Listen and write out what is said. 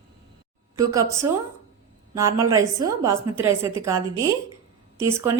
2 cups normal rice, basmati rice అయితే కాదు ఇది, తీసుకొని.